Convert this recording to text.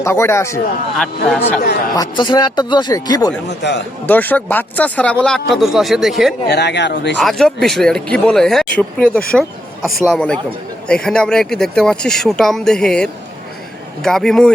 তা কয়টা আসে? 8টা 7টা। বাচ্চা ছাড়া 8টা দুধ আসে, কি বলে দর্শক? বাচ্চা ছাড়া বলে 8টা দুধ আসে, দেখেন। এর আগে আরো বেশি। আজব বিষয়, এটা কি বলে? হ্যাঁ, সুপ্রিয় দর্শক, আসসালামু আলাইকুম। এখানে আমরা একটি দেখতে পাচ্ছি সুটাম দেহের গাভী।